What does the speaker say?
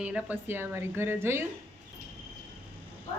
લપસિયા અમારી ઘરે જોયું.